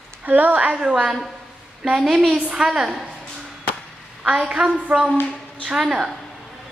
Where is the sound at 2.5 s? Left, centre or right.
Centre.